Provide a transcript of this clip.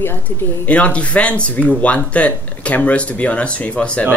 We are today. In our defense, we wanted cameras to be on us 24/7.